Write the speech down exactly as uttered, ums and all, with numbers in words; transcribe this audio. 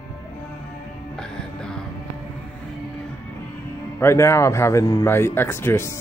And um, right now I'm having my extra.